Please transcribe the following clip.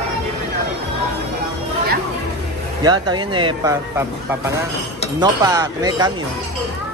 ¿Ya? Ya está bien pa pagar. No pa' comer cambio.